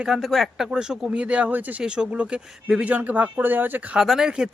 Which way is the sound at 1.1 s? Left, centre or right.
Right.